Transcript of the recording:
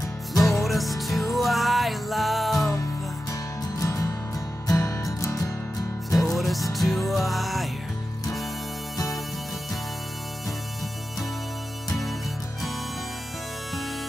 Float us to a higher love. Float us to a higher.